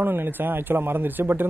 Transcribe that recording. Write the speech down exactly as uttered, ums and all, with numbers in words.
நினச்சேன், ஆக்சுவலாக மறந்துருச்சு. பட்.